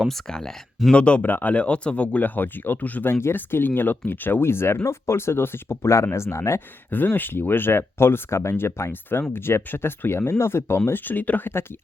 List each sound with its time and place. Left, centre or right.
0.3 s speech: centre
0.9 s speech: left
1.3 s speech: left
1.5 s speech: left
3.1 s speech: left
3.3 s speech: left
6.9 s speech: left